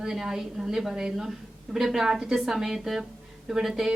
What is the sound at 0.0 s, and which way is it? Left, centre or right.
A woman's voice, centre.